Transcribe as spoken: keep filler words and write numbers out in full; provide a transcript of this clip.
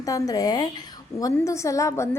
ಅಂತಂದರೆ ಒಂದು ಸಲ ಬಂದರೆ.